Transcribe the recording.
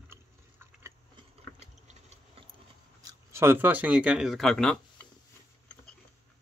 So the first thing you get is the coconut.